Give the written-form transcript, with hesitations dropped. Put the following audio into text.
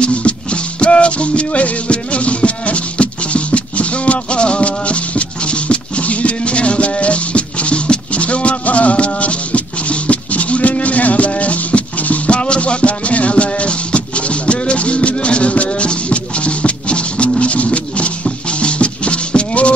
Kumi we bere na. Tunwaka. Jire ne ale. Tunwaka. Kurenge ne ale. Kabar bota ne ale. Tere gili ne ale.